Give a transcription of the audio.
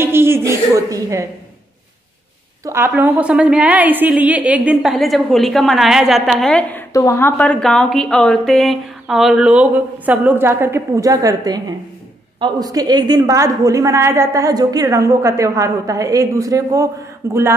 की ही जीत होती है। तो आप लोगों को समझ में आया? इसीलिए एक दिन पहले जब होलिका मनाया जाता है तो वहाँ पर गांव की औरतें और लोग सब लोग जाकर के पूजा करते हैं और उसके एक दिन बाद होली मनाया जाता है, जो कि रंगों का त्यौहार होता है। एक दूसरे को गुलाल।